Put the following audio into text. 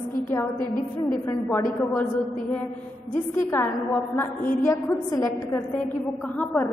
की क्या होती है, different different body covers होती है, जिसके कारण वो अपना एरिया खुद सिलेक्ट करते हैं कि वो कहाँ पर।